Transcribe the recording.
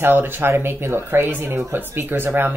To try to make me look crazy, and they would put speakers around me.